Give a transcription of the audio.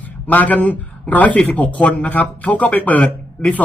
มากัน 146 คนนะครับเขาก็ไปเปิดรีส